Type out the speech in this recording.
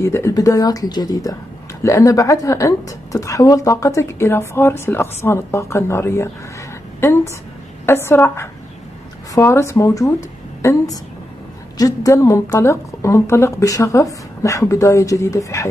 البدايات الجديدة، لأن بعدها أنت تتحول طاقتك إلى فارس الأغصان، الطاقة النارية. أنت أسرع فارس موجود، أنت جدا منطلق ومنطلق بشغف نحو بداية جديدة في حياتك.